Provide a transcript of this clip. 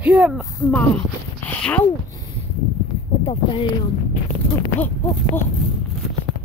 Here at my house with the fam.